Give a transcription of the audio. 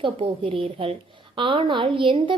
போகிறீர்கள். ஆனால் எந்த